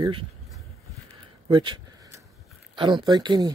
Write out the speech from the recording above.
Which I don't think any